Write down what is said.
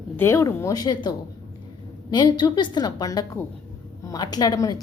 దేవుడు మోషేతో, నేను చూపిస్తున్న బండకు మాట్లాడమని.